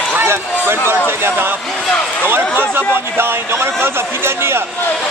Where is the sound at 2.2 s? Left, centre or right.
Right.